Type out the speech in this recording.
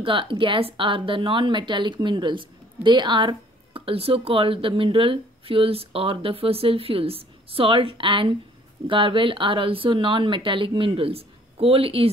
Gas are the non-metallic minerals. They are also called the mineral fuels or the fossil fuels. Salt and gravel are also non-metallic minerals. Coal is